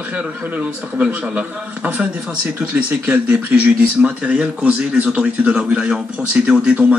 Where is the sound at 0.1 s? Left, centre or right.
Centre.